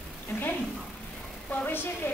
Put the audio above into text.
Okay. What was your favorite?